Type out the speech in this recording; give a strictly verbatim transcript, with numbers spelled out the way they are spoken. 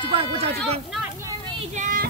Not near me, Jess.